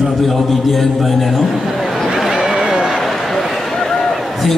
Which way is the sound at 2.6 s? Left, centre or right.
Right.